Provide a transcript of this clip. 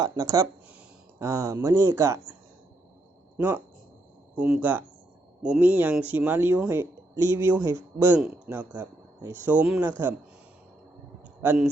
นะครับ มื้อนี้กะเนาะ ผมกะบ่มีหยังสิมารีวิวให้เบิ่งนะครับ ให้ชมนะครับ อัน